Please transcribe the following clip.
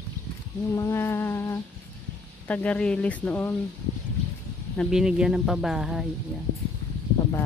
Yung mga taga-release noon na binigyan ng pabahay. Yan. Pabahay.